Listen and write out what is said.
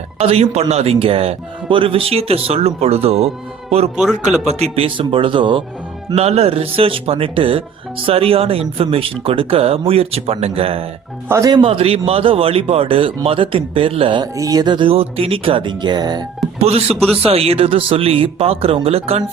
அதையும் பண்ணாதீங்க. ஒரு விஷயத்தை சொல்லும் பொழுதோ ஒரு பொருட்களை பத்தி பேசும் பொழுதோ நல்லா ரிசர்ச் பண்ணிட்டு சரியான இன்ஃபர்மேஷன் கொடுக்க முயற்சி பண்ணுங்க. அதே மாதிரி மத வழிபாடு, மதத்தின் பேர்ல எதையோ திணிக்காதீங்க. புதுசு புதுசா எது சொல்லி பாக்குறவங்களை.